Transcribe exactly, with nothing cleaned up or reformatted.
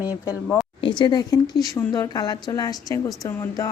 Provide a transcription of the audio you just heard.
ফেলবো। এই যে দেখেন কি সুন্দর কালার চলে আসছে গোস্তর মধ্যে।